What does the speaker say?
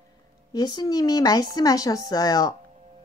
예수님이 말씀하셨어요.